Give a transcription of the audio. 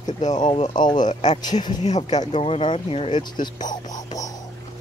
Look at all the activity I've got going on here. It's just.